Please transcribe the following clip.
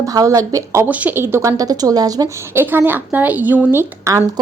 ভালো লাগবে। অবশ্যই এই দোকানটাতে চলে আসবেন। এখানে আপনারা ইউনিক।